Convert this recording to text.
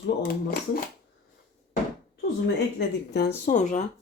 Olmasın. Tuzumu ekledikten sonra.